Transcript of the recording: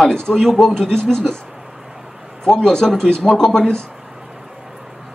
So you go into this business. Form yourself into small companies.